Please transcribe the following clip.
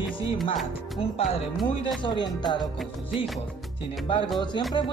DC Matt, un padre muy desorientado con sus hijos. Sin embargo, siempre